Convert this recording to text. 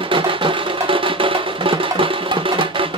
(no speech)